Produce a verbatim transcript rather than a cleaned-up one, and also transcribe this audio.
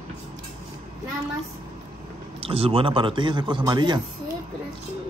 Nada más. Esa es buena para ti, esa cosa amarilla. Sí, pero es que